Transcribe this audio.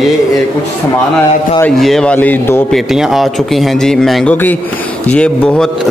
ये कुछ सामान आया था, ये वाली दो पेटियां आ चुकी हैं जी मैंगो की। ये बहुत।